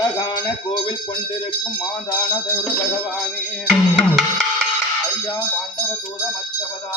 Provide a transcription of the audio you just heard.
அழகான கோவில் கொண்டிருக்கும் மாதான பகவானே, ஐயா பாண்டவ தூர மற்றவதா.